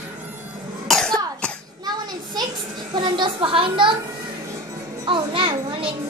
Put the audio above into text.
God, now I'm in sixth, but I'm just behind them. Oh, now I'm in.